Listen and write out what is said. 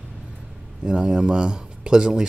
And I am pleasantly